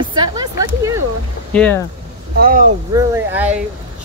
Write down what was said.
Set list? Lucky you. Yeah. Oh, really? I